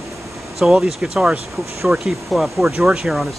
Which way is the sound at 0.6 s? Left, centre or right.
Centre.